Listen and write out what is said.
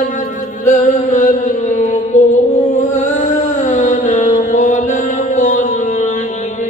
علم القرآن خلق.